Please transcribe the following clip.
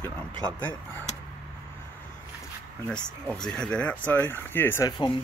Gonna unplug that. And that's obviously had that out. So yeah, so from